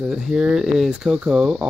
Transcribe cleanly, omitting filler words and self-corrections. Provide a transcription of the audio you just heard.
So here is Coco.